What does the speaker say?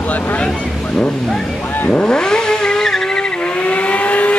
Black.